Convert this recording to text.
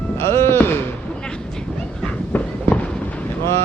เออ เห็นว่า